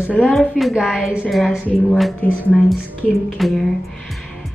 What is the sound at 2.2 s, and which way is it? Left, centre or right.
Speech, left.